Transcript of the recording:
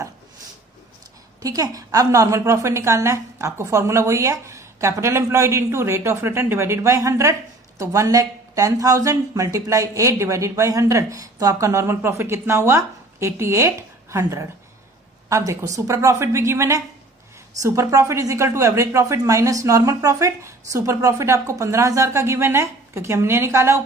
ठीक है, अब नॉर्मल प्रॉफिट निकालना है, आपको फॉर्मूला वही है, capital employed into rate of return divided by 100। तो 1,10,000 multiply 8 divided by 100, तो आपका नॉर्मल प्रॉफिट कितना हुआ 8,800। अब देखो सुपर प्रॉफिट भी गिवन है, super profit is equal to average profit minus normal profit. Super profit आपको 15,000 का गिवन है क्योंकि हमने निकाला।